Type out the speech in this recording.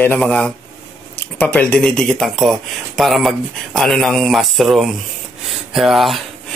Ng mga papel dinidikitan ko para mag ano ng mushroom. Diba?